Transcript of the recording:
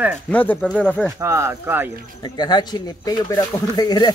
No te perdés la fe. Ah, calla. El que sea chilipillo, pero conseguir.